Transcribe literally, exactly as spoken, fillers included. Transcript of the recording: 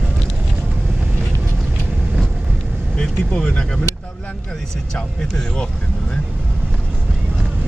El tipo ve una camioneta blanca, dice, chao, este es de bosque, ¿entendés?